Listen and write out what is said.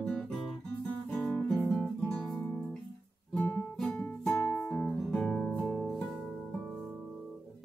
(no speech)